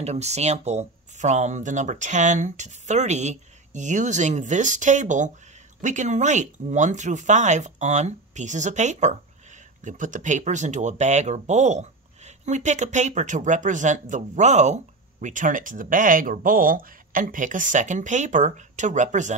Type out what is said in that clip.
Random sample from the number 10 to 30 using this table, we can write 1 through 5 on pieces of paper. We can put the papers into a bag or bowl. And we pick a paper to represent the row, return it to the bag or bowl, and pick a second paper to represent